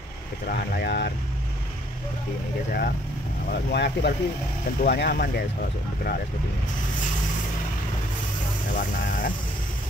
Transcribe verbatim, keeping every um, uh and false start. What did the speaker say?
Kecerahan layar seperti ini guys ya. Nah, kalau semuanya aktif berarti sentuhannya aman guys kalau bergerak ya seperti ini. Ada warna kan.